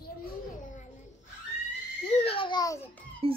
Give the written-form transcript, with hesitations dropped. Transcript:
ये मुंह में लगाना, मुंह में लगाया जाता है।